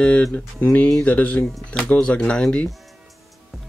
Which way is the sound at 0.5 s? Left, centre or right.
Left.